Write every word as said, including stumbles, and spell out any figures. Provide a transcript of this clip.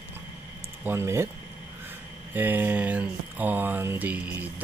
One minute. And on the